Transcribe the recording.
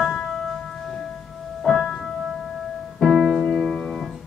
(no speech)